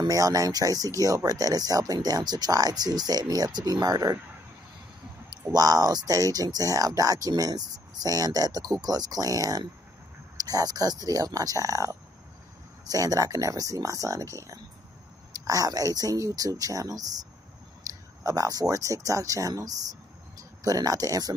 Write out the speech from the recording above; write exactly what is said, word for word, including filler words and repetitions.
Male named Tracy Gilbert that is helping them to try to set me up to be murdered while staging to have documents saying that the Ku Klux Klan has custody of my child, saying that I can never see my son again. I have eighteen YouTube channels, about four TikTok channels, putting out the information.